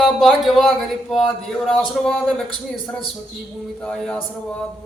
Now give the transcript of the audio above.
ಭಾಗ್ಯವಾಗಲಿಪ್ಪ. ದೇವರ ಆಶೀರ್ವಾದ, ಲಕ್ಷ್ಮೀ ಸರಸ್ವತಿ ಭೂಮಿ ತಾಯಿ ಆಶೀರ್ವಾದ.